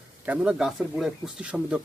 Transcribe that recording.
কেননা গাছের গোড়ায় পুষ্টি সমৃদ্ধ।